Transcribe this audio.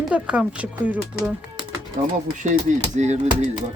Bu da kamçı kuyruklu. Ama bu şey değil, zehirli değil bak.